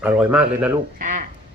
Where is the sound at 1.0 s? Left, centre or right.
Right.